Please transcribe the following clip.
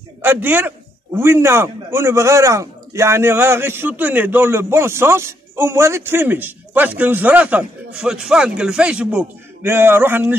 À dire, winna ur nebɣi ara, yeɛni, ad ɣ-isoutenir dans le bon sens, au moins ad iṭṭef imi-s. Parce que neẓra-ten, tteffɣen deg Facebook, ruḥen.